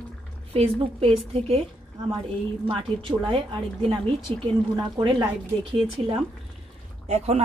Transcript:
Facebook page থেকে আমার এই মাটির চুলায় আরেকদিন আমি চিকেন ভুনা করে লাইভ দেখিয়েছিলাম। এখন।